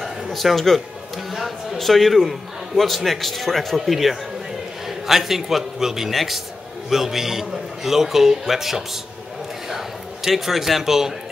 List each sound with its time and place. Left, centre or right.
0.0 s music: centre
1.3 s a man's voice: centre